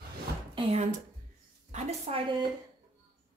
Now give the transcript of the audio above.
And I decided